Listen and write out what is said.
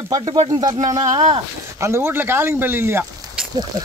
பட்டு பட்டுன்னு தட்டினானா அந்த வீட்டில் காலிங் பெல் இல்லையா?